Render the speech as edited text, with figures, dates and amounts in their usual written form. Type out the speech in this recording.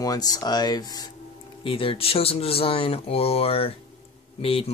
Once I've either chosen a design or made